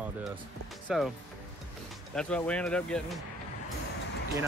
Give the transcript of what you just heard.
Does. So that's what we ended up getting.